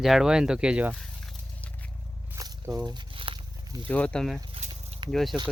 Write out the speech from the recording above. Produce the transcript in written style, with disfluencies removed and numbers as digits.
ઝાડ હોય ને તો કહેજો. તો જો તમે જોઈ શકો.